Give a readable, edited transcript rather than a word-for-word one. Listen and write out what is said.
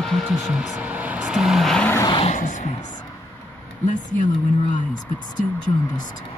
Partitions, staring right into Petra's face. Less yellow in her eyes, but still jaundiced.